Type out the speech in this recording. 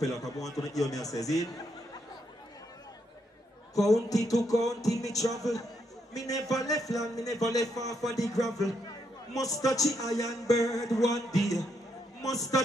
I want to hear me say it. County to county me travel. Me never left land, me never left off of the gravel. Must touch the iron bird one day. Must touch.